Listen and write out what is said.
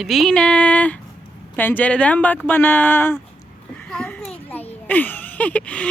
Medine. Pencereden bak bana. Hazırlayın.